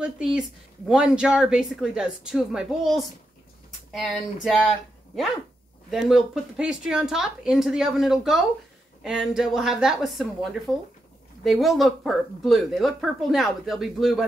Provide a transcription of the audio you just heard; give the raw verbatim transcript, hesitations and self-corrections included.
Split these. One jar basically does two of my bowls. And uh, yeah, then we'll put the pastry on top, into the oven it'll go, and uh, we'll have that with some wonderful, they will look pur- blue. They look purple now, but they'll be blue by